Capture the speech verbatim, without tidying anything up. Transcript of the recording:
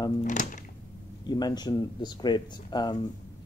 Um, you mentioned the script. Um,